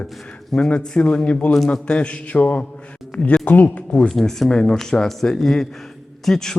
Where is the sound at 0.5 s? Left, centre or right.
Centre.